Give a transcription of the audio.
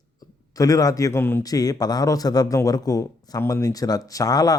తొలి రాతియుగం నుంచి 16వ శతాబ్దం వరకు సంబంధించిన చాలా.